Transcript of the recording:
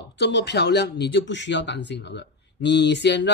这么漂亮，你就不需要担心了的。你先让。